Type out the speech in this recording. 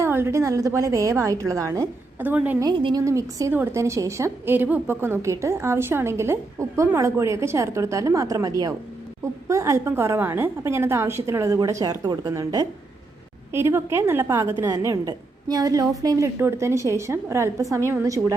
Already നല്ലതുപോലെ വേവായിട്ടുള്ളതാണ്. അതുകൊണ്ട് തന്നെ ഇതിനെ ഒന്ന് മിക്സ് ചെയ്ത് കൊടുത്തതിന് ശേഷം എരിവ് ഉപ്പൊക്കെ നോക്കിയിട്ട് ആവശ്യമാണെങ്കിൽ ഉപ്പും മുളക് പൊടിയൊക്കെ ചേർത്ത് കൊടുത്താലും മാത്രം മതിയാവും. ഉപ്പ് അല്പം കുറവാണ്, അപ്പോൾ ഞാനത് ആവശ്യത്തിനുള്ളത് കൂടെ ചേർത്ത് കൊടുക്കുന്നുണ്ട്. എരിവൊക്കെ നല്ല പാകത്തിന് തന്നെ ഉണ്ട്. ഞാൻ ഒരു ലോ ഫ്ലെയിമിൽ ഇട്ട് കൊടുത്തതിന് ശേഷം ഒരല്പസമയം ഒന്ന് ചൂടാക്കി.